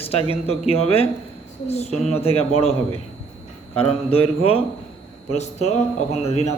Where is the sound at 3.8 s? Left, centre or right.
Left.